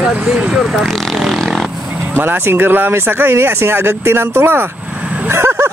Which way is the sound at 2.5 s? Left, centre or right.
Right.